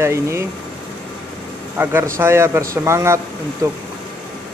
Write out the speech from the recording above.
Ini agar saya bersemangat untuk.